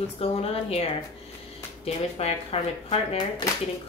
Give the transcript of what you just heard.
What's going on here? Damaged by a karmic partner is getting